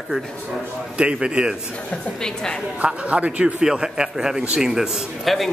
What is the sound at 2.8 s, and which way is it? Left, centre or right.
A man's voice, right.